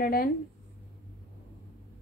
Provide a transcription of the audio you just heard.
And.